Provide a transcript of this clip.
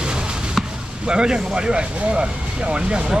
100块钱，我把你来，我来，这样你我。